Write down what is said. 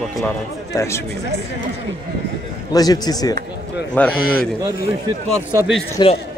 تبارك الله راه طايح شوية. الله يجيب تيسير، الله يرحم الوالدين. صافي تخرا.